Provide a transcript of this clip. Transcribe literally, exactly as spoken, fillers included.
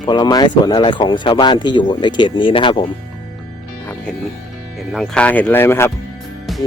ผลไม้สวนอะไรของชาวบ้านที่อยู่ในเขตนี้นะครับผม นะครับเห็นเห็นหลังคาเห็นอะไรไหมครับ